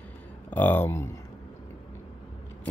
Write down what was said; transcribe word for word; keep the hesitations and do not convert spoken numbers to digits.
Um,